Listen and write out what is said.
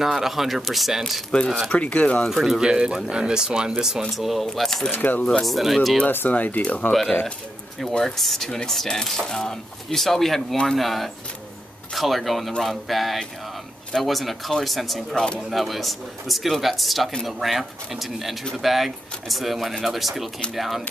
Not 100%. But it's pretty good on for the red one there. On this one. This one's a little less than It's got a little less than ideal. Less than ideal. Okay. But it works to an extent. You saw we had one color go in the wrong bag. That wasn't a color sensing problem. That was the Skittle got stuck in the ramp and didn't enter the bag. And so then when another Skittle came down,